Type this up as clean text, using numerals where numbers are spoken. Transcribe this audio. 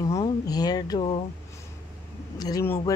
हूँ हेयर जो रिमूवल।